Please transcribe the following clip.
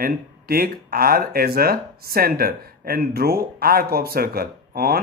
And take R as a center and draw arc of circle on.